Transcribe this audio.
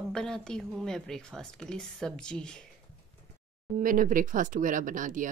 अब बनाती हूँ मैं ब्रेकफास्ट के लिए सब्जी। मैंने ब्रेकफास्ट वगैरह बना दिया।